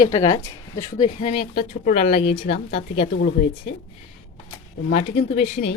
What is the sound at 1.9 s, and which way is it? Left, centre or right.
Speech, centre.